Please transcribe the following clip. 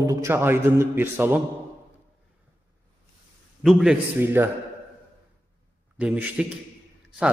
Oldukça aydınlık bir salon. Dubleks villa demiştik.